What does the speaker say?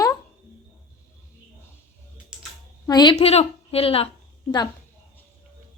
हे फिरव, हे दाब.